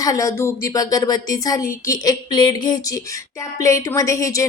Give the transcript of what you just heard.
झालं, धूप दीप अगरबत्ती झाली की एक प्लेट घ्यायची. त्या प्लेटमध्ये हे जे